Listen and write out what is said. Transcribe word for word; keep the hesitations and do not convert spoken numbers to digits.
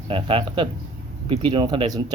นะครับถ้าเกิด พี่ๆน้องๆท่านใดสนใจ